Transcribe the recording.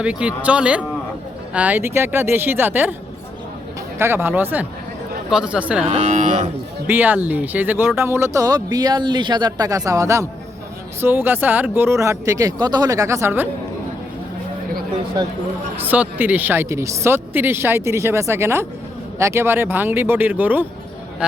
বিক্রি চলে। এদিকে একটা দেশি জাতের। কাকা ভালো আছেন? কত চাচ্ছেন এটা? 42। এই যে গরুটা মূলত 42,000 টাকা চাওয়া দাম চৌগাছার গরুর হাট থেকে। কত হলে কাকা ছাড়বেন? 36 37, 36 37-এ বেচা কেনা। একেবারে ভাঙড়ি বডির গরু।